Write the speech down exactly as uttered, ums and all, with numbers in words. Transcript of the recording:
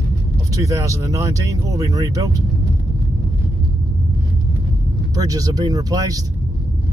Of two thousand nineteen, all been rebuilt. Bridges have been replaced.